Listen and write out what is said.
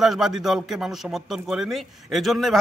সন্ত্রাসবাদী দলকে মানুষ সমর্থন করেনি, এজন্যই।